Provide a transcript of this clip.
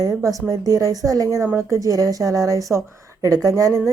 Basmati rice അല്ലെങ്കിൽ നമ്മൾക്ക് ജീരകശാല റൈസോ എടുക്കാം. ഞാൻ ഇന്ന്